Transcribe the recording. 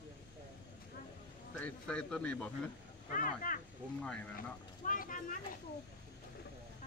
ใส่ตัวนี้บอกฮะตัวน้อย จ้ะ ผมหน่อยนะเนาะ ไหว้ตามนั้นเลยปู่